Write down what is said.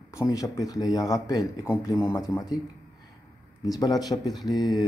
Premier chapitre اللي هي rappel et compléments mathématiques. بالنسبة لهاد ال chapitre اللي.